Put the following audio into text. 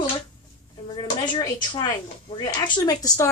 Ruler, and we're going to measure a triangle. We're going to actually make the star.